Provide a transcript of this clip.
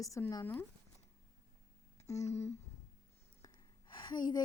చేస్తున్నాను. ఇదే.